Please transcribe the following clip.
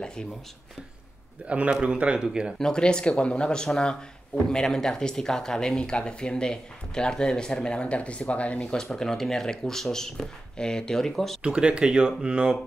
La hicimos. Hazme una pregunta, la que tú quieras. ¿No crees que cuando una persona meramente artística, académica, defiende que el arte debe ser meramente artístico académico es porque no tiene recursos teóricos? ¿Tú crees que yo no